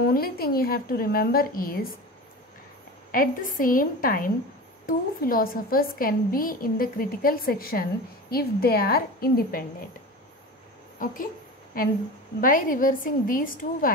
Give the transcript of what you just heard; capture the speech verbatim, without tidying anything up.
Only thing you have to remember is, at the same time, two philosophers can be in the critical section if they are independent. Okay, and by reversing these two values.